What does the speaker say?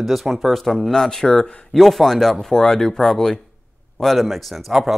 This one first, I'm not sure. You'll find out before I do, probably. Well, that doesn't make sense. I'll probably